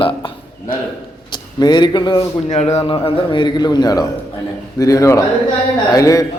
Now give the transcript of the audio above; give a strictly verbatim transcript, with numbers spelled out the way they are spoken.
മേരിക്കുണ്ട് കുഞ്ഞാട് പറഞ്ഞാ എന്താ? മേരിക്കുള്ള കുഞ്ഞാടോ? ദിലീപിന്റെ പടം. അതില്.